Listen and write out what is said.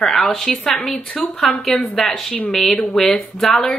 Her out. She sent me two pumpkins that she made with Dollar